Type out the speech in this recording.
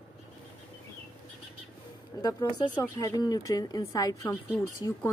The process of having nutrients inside from foods you